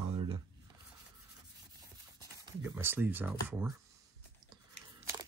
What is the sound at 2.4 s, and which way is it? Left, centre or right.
Speech, centre.